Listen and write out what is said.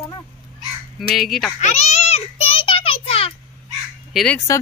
Maggi टाकतात. अरे, तेल टाकायचा. हे देख सब.